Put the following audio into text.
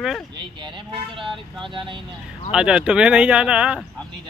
यही कह रहे हैं तो यार कहाँ जाना ही नहीं। अच्छा तुम्हें नहीं जाना? हम नहीं।